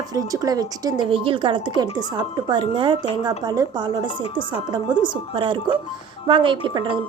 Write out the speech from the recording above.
ஃப்ரிட்ஜுக்குள்ளே வச்சுட்டு இந்த வெயில் காலத்துக்கு எடுத்து சாப்பிட்டு பாருங்கள். தேங்காய் பால் பாலோட சேர்த்து சாப்பிடும்போது சூப்பராக இருக்கும். வாங்க எப்படி பண்ணுறதுன்னு.